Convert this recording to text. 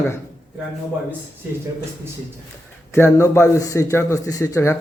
9322463546. 9322463546 ह्या.